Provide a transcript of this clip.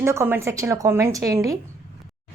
Comment సెక్షన్లో comment చేయండి.